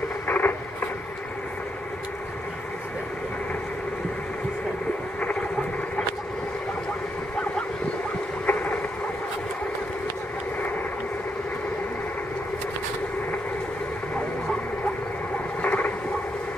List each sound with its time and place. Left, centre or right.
0.3 s radio: left
8.5 s boat: left
15.6 s radio: left